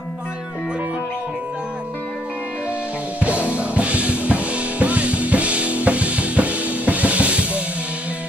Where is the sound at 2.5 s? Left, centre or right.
Right.